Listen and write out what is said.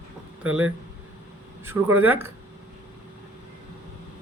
তাহলে শুরু করা যাক।